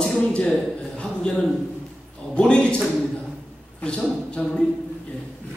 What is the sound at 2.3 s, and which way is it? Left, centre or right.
Speech, left.